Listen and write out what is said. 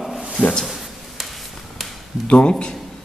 3. Donc.